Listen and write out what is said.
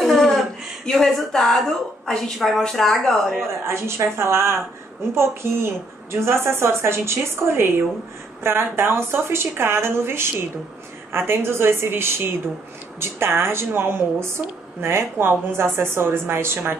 E o resultado a gente vai mostrar agora. Agora a gente vai falar um pouquinho de uns acessórios que a gente escolheu para dar uma sofisticada no vestido. A Temis usou esse vestido de tarde no almoço, né, com alguns acessórios mais chamativos.